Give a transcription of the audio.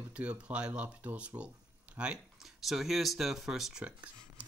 To apply L'Hopital's rule, right? So here's the first trick.